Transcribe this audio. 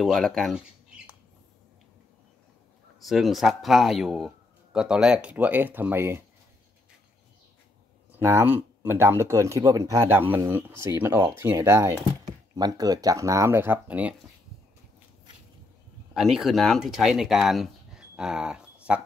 ดูเอาละกัน ซึ่งซักผ้าอยู่ก็ตอนแรกคิดว่าเอ๊ะทำไม น้ำมันดำเหลือเกินคิดว่าเป็นผ้าดำมันสีมันออกที่ไหนได้ มันเกิดจากน้ำเลยครับอันนี้คือน้ำที่ใช้ในการ ซัก